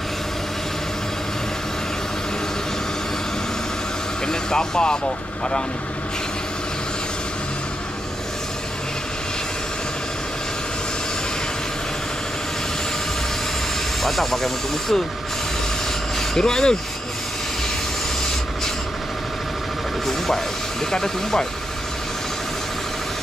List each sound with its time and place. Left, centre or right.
4.3 s speech: centre
14.0 s speech: centre
16.2 s speech: centre
20.9 s speech: centre